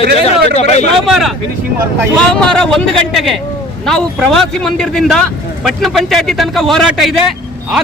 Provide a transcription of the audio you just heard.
ಸೋಮವಾರ 1 ಗಂಟೆಗೆ ನಾವು ಪ್ರವಾಸಿ ಮಂದಿರದಿಂದ ಪಟ್ಟಣ ಪಂಚಾಯತಿ ತನಕ ಹೋರಾಟ ಇದೆ.